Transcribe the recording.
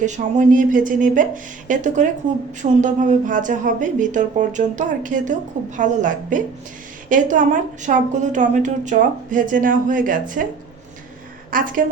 সময় নিয়ে ভেজে নেবেন, এতে করে খুব সুন্দরভাবে ভাজা হবে ভিতর পর্যন্ত আর খেতেও খুব ভালো লাগবে। এই তো আমার সবগুলো টমেটোর চপ ভেজে নেওয়া হয়ে গেছে। আজকের।